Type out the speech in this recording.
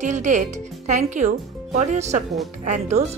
Till date, thank you for your support, and those